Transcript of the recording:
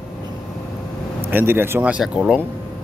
En dirección hacia Colón.